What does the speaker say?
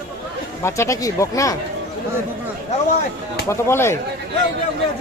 বাচ্চাটা কি বকনা? কত বলে?